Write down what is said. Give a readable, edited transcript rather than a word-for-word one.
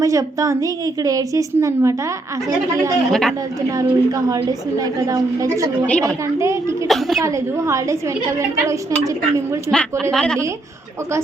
చెప్తా ఉంది. ఇక్కడ ఏడ్చేసింది అనమాట. అసలు అనుకోకుండా వెళ్తున్నారు, ఇంకా హాలిడేస్ ఉన్నాయి కదా ఉండొచ్చు. లైక్ అంటే టికెట్ బుక్ కాలేదు, హాలిడేస్ వెనకాల వెనకాల వచ్చినాయని చెప్పి మేము కూడా చూసుకోలేదండి. ఒక.